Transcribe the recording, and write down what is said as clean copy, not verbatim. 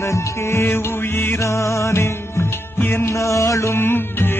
உனக்கே உயிரானே என்னாலும்.